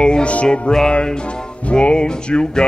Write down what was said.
So bright, won't you